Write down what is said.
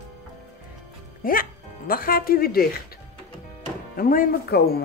Ja, dan gaat hij weer dicht. Dan moet je maar komen.